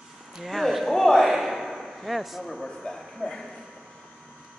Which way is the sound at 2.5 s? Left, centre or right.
Centre.